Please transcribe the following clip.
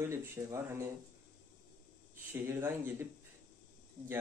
Şöyle bir şey var hani şehirden gelip.